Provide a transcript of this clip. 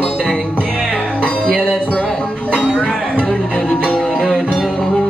One day. Yeah. Yeah, that's right. All right.